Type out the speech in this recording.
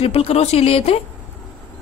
Triple crochet लिए थे।